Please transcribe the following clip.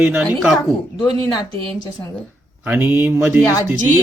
आणि काकू. दोन्ही नाते यांच्या संग. आणि मध्ये ही आजी. दिसते ती.